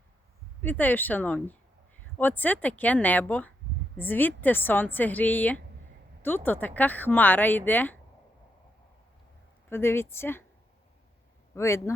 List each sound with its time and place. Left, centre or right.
0.6 s speech: centre
9.6 s speech: centre
11.5 s speech: centre